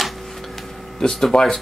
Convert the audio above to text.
This device